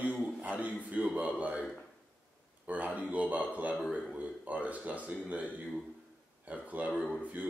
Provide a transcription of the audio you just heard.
How do you feel about like, or how do you go about collaborating with artists? 'Cause I've seen that you have collaborated with a few.